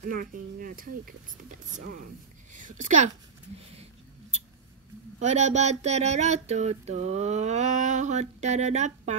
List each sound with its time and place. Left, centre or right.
0.1 s speech: right
2.6 s speech: right
5.2 s female singing: right